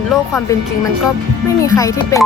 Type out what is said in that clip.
โลกความเป็นจริงมันก็ไม่มีใครที่เป็น